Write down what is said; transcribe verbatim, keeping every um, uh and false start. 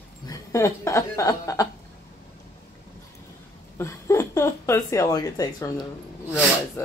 Let's see how long it takes for him to realize that.